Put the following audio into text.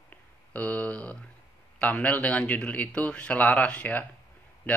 thumbnail dengan judul itu selaras ya.